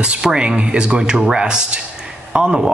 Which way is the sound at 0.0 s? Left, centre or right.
Centre.